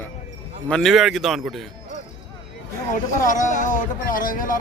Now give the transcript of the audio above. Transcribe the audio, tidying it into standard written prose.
మరి నువ్వే అడిగిద్దాం అనుకుంటే? 1 60,000.